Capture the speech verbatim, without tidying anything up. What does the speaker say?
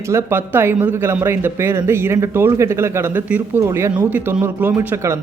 பத்து ஐம்பதுக்கு கிளம்புற இந்த பேருந்து இரண்டு டோல்கேட்டுகளை கடந்து திருப்பூர் வழியாக நூற்றி தொண்ணூறு கிலோமீட்டர் கடந்து.